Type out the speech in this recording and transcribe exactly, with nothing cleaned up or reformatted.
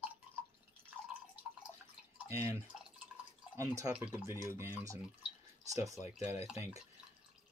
And on the topic of video games and stuff like that, I think